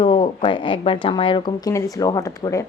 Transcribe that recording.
তো একবার জামা এরকম কিনে দিছিল হঠাৎ করে।